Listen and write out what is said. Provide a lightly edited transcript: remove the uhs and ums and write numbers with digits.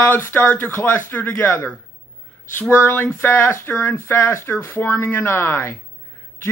Clouds start to cluster together, swirling faster and faster, forming an eye.